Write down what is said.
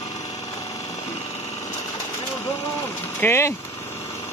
Oke.